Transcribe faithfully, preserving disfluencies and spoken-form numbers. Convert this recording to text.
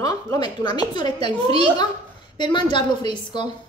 Lo metto una mezz'oretta in frigo per mangiarlo fresco.